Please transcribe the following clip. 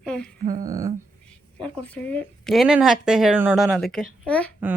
ಹ್ಞೂ. ಕೊಡ್ತೀನಿ. ಏನೇನು ಹಾಕ್ತೆ ಹೇಳು ನೋಡೋಣ ಅದಕ್ಕೆ. ಹಾಂ.